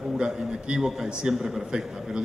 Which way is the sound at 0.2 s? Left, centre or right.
Centre.